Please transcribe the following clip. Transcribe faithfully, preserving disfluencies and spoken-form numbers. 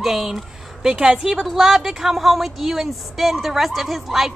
Gain because he would love to come home with you and spend the rest of his life.